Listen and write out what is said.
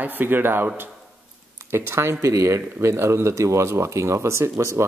I figured out a time period when Arundati was walking